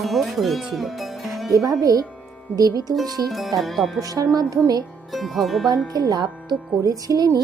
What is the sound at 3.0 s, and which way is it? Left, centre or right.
Speech, centre.